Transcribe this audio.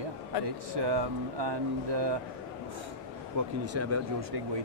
Yeah, it's what can you say about George Digweed?